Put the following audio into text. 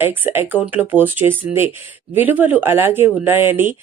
X అకౌంట్లో post చేసింది. విలువలు అలాగే ఉన్నాయని.